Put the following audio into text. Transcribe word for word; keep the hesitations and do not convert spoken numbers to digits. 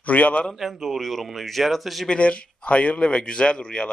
Rüyaların en doğru yorumunu Yüce Yaratıcı bilir. Hayırlı ve güzel rüyalar.